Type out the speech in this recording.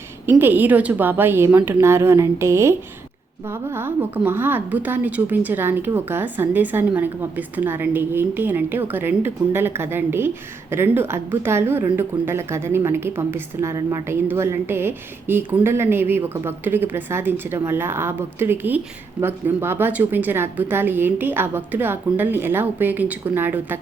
ఇంకా ఈరోజు బాబా ఏమంటున్నారు అని అంటే, బాబా ఒక మహా అద్భుతాన్ని చూపించడానికి ఒక సందేశాన్ని మనకు పంపిస్తున్నారండి. ఏంటి అని అంటే ఒక రెండు కుండల కథ అండి. రెండు అద్భుతాలు, రెండు కుండల కథని మనకి పంపిస్తున్నారనమాట. ఎందువల్లంటే ఈ కుండలు అనేవి ఒక భక్తుడికి ప్రసాదించడం వల్ల ఆ భక్తుడికి బాబా చూపించిన అద్భుతాలు ఏంటి, ఆ భక్తుడు ఆ కుండల్ని ఎలా ఉపయోగించుకున్నాడు,